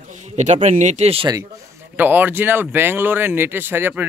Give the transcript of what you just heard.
এটা আপনার নেটের শাড়ি, এটা অরিজিনাল ব্যাঙ্গালোরের নেটের শাড়ি। আপনার।